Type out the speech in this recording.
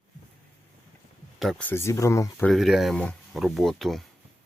Так, все зібрано. Перевіряємо роботу.